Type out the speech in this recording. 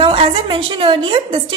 Now, as I mentioned earlier, the stitch